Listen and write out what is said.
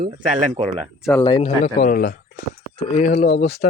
4 line করলা। 4 line হলো করলা। তো এই হলো অবস্থা।